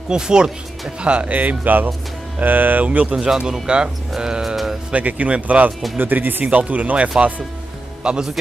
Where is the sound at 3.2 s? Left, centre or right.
Centre.